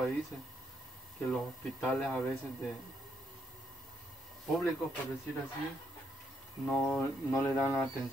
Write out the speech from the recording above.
Dice que los hospitales a veces de públicos, por decir así, no le dan la atención.